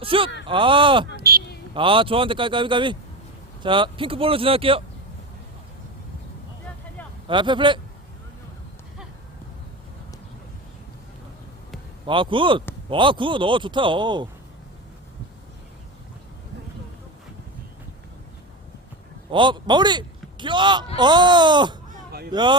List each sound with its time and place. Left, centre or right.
0.0 s a man's voice: right
1.1 s a sound: right
1.7 s a man's voice: right
7.3 s a man's voice: centre
12.0 s a man's voice: right
19.3 s a man's voice: centre